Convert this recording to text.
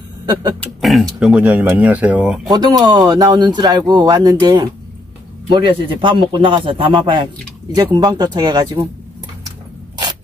병권장님 안녕하세요. 고등어 나오는 줄 알고 왔는데 머리에서 이제 밥 먹고 나가서 담아봐야지. 이제 금방 도착해가지고.